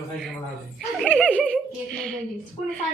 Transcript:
खायचं मला अजून. केक नाही पाहिजे. कोणी.